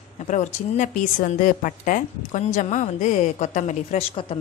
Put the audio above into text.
அப்புறம் ஒரு சின்ன பீஸ் வந்து பட்டை, கொஞ்சமாக வந்து கொத்தமல்லி, ஃப்ரெஷ் கொத்தமல்லி.